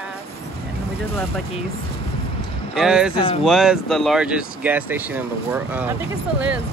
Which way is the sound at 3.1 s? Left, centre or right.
Centre.